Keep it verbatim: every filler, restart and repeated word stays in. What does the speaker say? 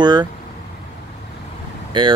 Air.